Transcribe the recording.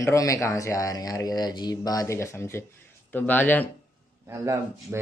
में कहाँ से आ रहे हैं यार, ये अजीब बात है कसम से। तो बाजा अल्लाह।